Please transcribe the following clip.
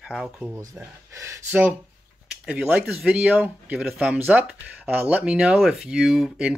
How cool is that? So if you like this video, give it a thumbs up. Let me know if you